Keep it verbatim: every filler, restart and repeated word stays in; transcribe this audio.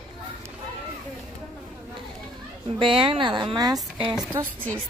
Vean nada más estos, sí.